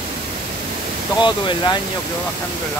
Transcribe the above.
Todo el año que va bajando el